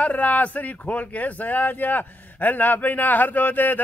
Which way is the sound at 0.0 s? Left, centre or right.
Left.